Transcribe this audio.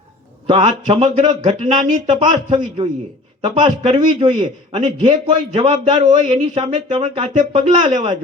તો આ સમગ્ર ઘટનાની તપાસ થવી જોઈએ, તપાસ કરવી જોઈએ અને જે કોઈ જવાબદાર હોય એની સામે તમે કાંઠે પગલાં લેવા જોઈએ.